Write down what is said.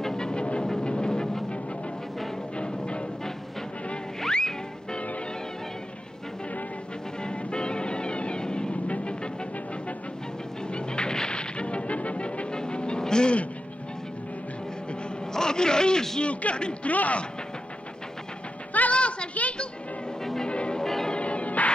Abra isso, eu quero entrar! Falou, sargento!